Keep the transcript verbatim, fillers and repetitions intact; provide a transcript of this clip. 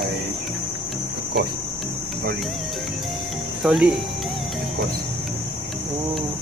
Kos. Solid. Solid. Kos. Oh.